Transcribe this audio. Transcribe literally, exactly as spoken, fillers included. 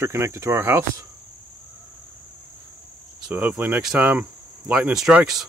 Connected to our house. So hopefully next time lightning strikes,